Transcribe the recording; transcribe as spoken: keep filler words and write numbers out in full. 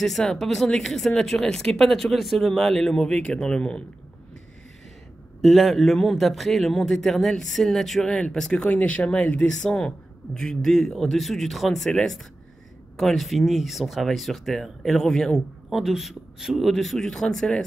C'est ça, pas besoin de l'écrire, c'est le naturel. Ce qui n'est pas naturel, c'est le mal et le mauvais qu'il y a dans le monde. Là, le monde d'après, le monde éternel, c'est le naturel. Parce que quand une Neshama, elle descend du, en dessous du trône céleste, quand elle finit son travail sur terre, elle revient où? En dessous, sous, au-dessous du trône céleste.